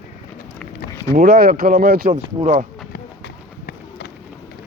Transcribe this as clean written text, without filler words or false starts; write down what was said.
Buğra yakalamaya çalış Buğra.